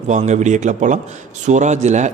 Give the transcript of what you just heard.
வாங்க வீடியோக்குள்ள போகலாம். ஸ்வராஜில்.